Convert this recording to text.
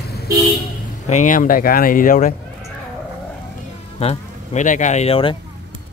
Anh em đại ca này đi đâu đấy? Hả? Mấy đại ca đi đâu đấy?